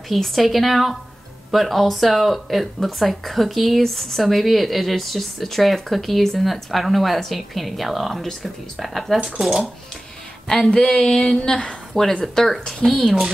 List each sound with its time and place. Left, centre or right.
0.1 s speech: centre
10.5 s speech: centre